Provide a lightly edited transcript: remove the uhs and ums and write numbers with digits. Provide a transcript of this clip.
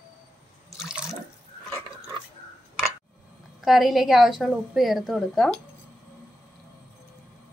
കറിയിലേക്ക് ആവശ്യമുള്ള ഉപ്പ് ചേർത്ത് കൊടുക്കാം.